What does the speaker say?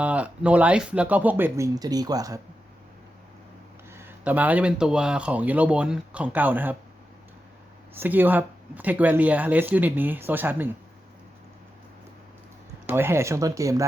No Life แล้วก็พวก Blade Wing จะดีกว่าครับ ต่อมาก็จะเป็นตัวของ Yellow Bone ของเก่านะครับ skill ครับ Text van rear rest unit นี้ soul charge 1เอาไว้แห่ช่วงต้นเกมได้